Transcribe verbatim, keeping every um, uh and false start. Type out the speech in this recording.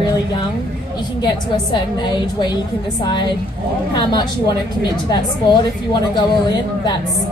Really young, you can get to a certain age where you can decide how much you want to commit to that sport. If you want to go all in, that's